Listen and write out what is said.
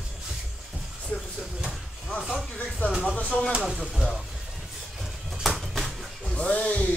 あ、さっきできたのまた正面になっちゃったよ。はい。